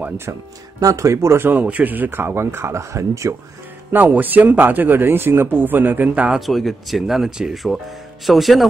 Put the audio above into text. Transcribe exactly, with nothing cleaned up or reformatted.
完成。那腿部的时候呢，我确实是卡关卡了很久。那我先把这个人形的部分呢，跟大家做一个简单的解说。首先的。